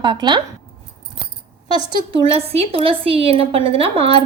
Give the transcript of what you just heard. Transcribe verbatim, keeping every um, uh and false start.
பார்க்கலாம். ஃபஸ்ட்டு துளசி. துளசி என்ன பண்ணுதுன்னா மார்பு.